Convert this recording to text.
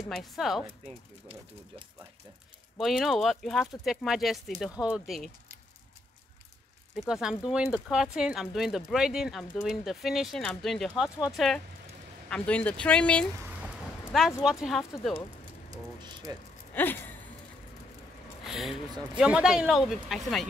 Myself. I think you're gonna do just like that. But you know what? You have to take Majesty the whole day. Because I'm doing the cutting, I'm doing the braiding, I'm doing the finishing, I'm doing the hot water, I'm doing the trimming. That's what you have to do. Oh shit. Can you do something? Your mother-in-law will be, I see my,